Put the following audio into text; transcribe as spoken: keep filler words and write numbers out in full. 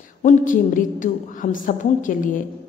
उनकी मृत्यु हम सबों के लिए।